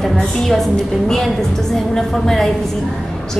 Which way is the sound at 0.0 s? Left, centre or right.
Centre.